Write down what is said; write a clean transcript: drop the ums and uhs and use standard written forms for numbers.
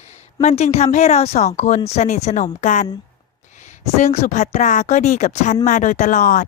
มันจึงทำให้เราสองคนสนิทสนมกัน ซึ่งสุภัตราก็ดีกับฉันมาโดยตลอด